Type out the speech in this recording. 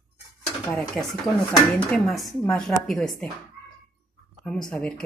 Para que así con lo caliente más rápido esté. Vamos a ver qué.